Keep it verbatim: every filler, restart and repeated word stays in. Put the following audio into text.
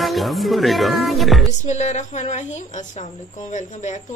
頑張れ頑張れ。 बिस्मिल्लाहिर्रहमानिर्रहीम। अस्सलाम वालेकुम, welcome back to.